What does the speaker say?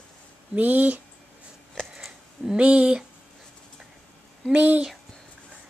Me. Me. Me.